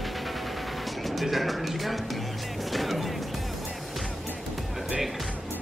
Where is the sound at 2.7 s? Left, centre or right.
Centre.